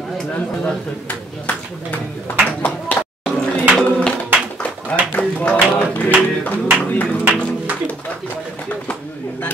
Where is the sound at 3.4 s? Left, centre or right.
Left.